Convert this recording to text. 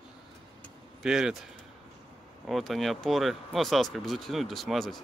Перед. Вот они, опоры. Ну, осталось как бы затянуть да смазать.